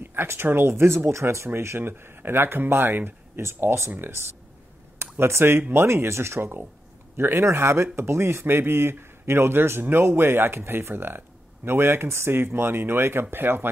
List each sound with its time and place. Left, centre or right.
0.0 s speech: right
5.1 s speech: right